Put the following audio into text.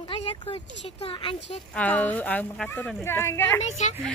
Mà cái tôi rồi.